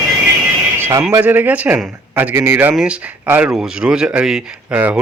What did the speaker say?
শ্যামবাজারে গেছেন? আজকে নিরামিষ, আর রোজ রোজ এই।